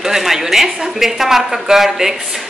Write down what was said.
De mayonesa de esta marca Gardex.